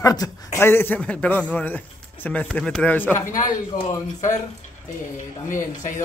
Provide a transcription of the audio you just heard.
Ay, perdón, se me atravesó. Y la final con Fer, también 6-2.